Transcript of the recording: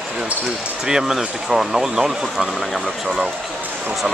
3 minuter kvar, 0-0 fortfarande mellan Gamla Uppsala och Rosa.